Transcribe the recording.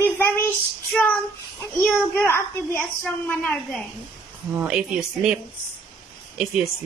Be very strong. You'll grow up to be a strong man or girl. Oh, if you sleep. If you sleep.